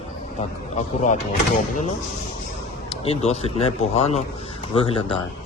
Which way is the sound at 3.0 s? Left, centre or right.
Centre.